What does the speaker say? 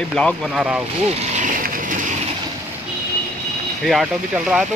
Blog बना रहा हूँ, ये ऑटो भी चल रहा है तो।